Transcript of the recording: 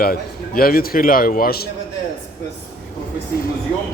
Я відхиляю ваш. Не веде професійну зйомку.